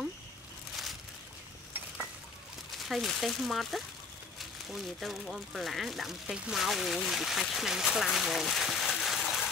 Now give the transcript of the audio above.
ហើយម្ទេសម៉ត់អូនិយាយទៅបងប្អូនបន្លាដាក់ម្ទេសមកអូយវាថាឆ្ងាញ់ខ្លាំងហ្មង។